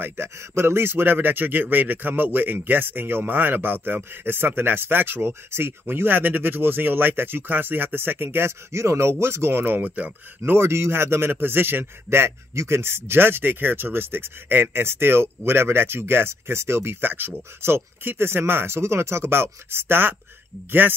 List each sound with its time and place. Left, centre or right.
0.0 s speech: right
10.4 s speech: right